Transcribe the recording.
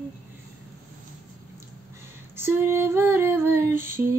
सुरवरवर्षिणि।